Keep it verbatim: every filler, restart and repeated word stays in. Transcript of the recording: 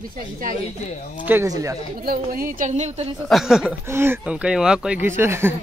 क्या खींच लिया? मतलब वहीं चढ़ने उतरने से हम कहीं वहाँ कोई खींचे।